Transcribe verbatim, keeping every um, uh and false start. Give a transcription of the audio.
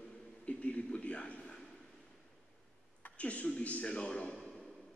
E di ripudiarla. Gesù disse loro: